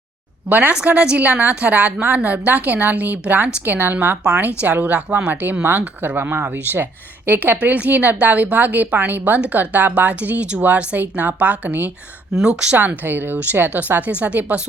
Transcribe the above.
બનાસકાંઠા જિલ્લાના થરાદમાં નર્મદા કેનાલની બ્રાન્ચ કેનાલમાં પાણી ચાલુ રાખવા માટે માંગ કરવામાં આવી છે. 1 એપ્રિલથી નર્મદા વિભાગે પાણી બંધ કરતા બાજરી, જુવાર સહિતના પાકને નુકસાન થઈ રહ્યું છે, તો સાથે સાથે પશુ